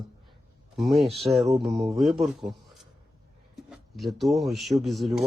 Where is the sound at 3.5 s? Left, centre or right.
Centre.